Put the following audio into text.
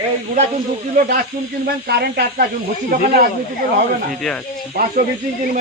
এই গুড়া চুন 2 কিলো, ডাস্ট চুন কিনবেন, কারেন্ট টাটকা চুন, ভুসি দোকানে রাজনীতি করলে হবে না। 500 বিচিং কিনবেন।